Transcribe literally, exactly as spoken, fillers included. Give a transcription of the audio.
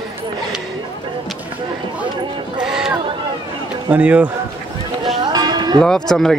अनि यो लभ चन्द्र।